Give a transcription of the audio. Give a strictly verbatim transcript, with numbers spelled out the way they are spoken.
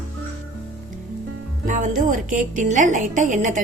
நான் வந்து ஒரு கேக் டின்ல லைட்டாக எண்ணெய்.